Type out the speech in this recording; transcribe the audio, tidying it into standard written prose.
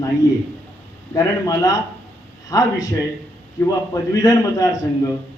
नाही आहे, कारण मला हा विषय किंवा पदवीधर मतदारसंघ.